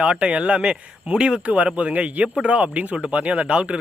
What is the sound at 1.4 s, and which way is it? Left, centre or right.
Speech, right.